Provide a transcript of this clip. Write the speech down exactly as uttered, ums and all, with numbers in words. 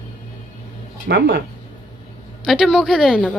মাম্মা। এটা মুখে দেয় না।